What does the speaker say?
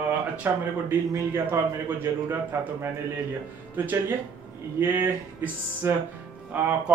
अच्छा मेरे को डील मिल गया था और मेरे को ज़रूरत था तो मैंने ले लिया। तो चलिए ये इस।